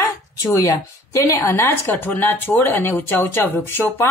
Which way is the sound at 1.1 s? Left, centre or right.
Left.